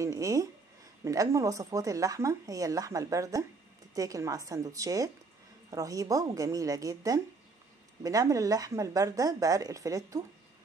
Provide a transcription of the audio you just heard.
إيه؟ من أجمل وصفات اللحمة هي اللحمة الباردة، تتاكل مع السندوتشات، رهيبة وجميلة جدا. بنعمل اللحمة الباردة بعرق الفليتو.